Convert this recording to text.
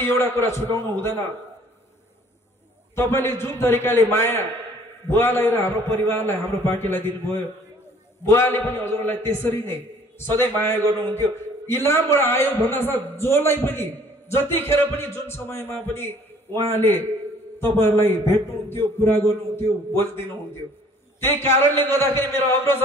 एउटा कुरा छुटाउनु हुँदैन। तपाईँले जुन तरिकाले माया बुवालाई र हाम्रो परिवारलाई, हाम्रो पार्टीलाई दिनुभयो, बुवाले पनि हजुरहरूलाई त्यसरी नै सधैँ माया गर्नुहुन्थ्यो। इलामबाट आयो भन्दा साथ जसलाई पनि जतिखेर पनि जुन समयमा पनि उहाँले तपाईँहरूलाई भेट्नुहुन्थ्यो, कुरा गर्नुहुन्थ्यो, बोलिदिनुहुन्थ्यो। त्यही कारणले गर्दाखेरि मेरो अग्रज।